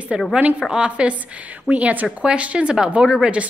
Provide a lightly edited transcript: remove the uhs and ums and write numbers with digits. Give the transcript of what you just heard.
That are running for office. We answer questions about voter registration.